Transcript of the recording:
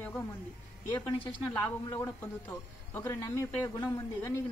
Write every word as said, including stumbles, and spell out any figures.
యోగం ఉంది. ఏ పని చేసినా లాభంలో కూడా పొందుతావు. ఒకరు నమ్మిపోయే గుణం ఉంది. కానీ నీకు.